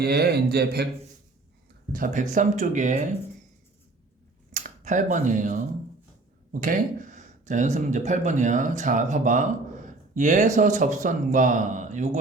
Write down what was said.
얘 이제 100, 자, 103쪽에 8번이에요. 오케이? 자, 연습 문제 8번이야. 자, 봐봐. 얘에서 접선과 요거.